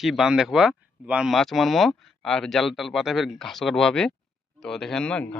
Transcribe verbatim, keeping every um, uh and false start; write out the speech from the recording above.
কি বান দেখবা, বান মাছ মারমো আর জাল টাল পাতে ফের ঘাস কাটবো হবে। তো দেখেন না।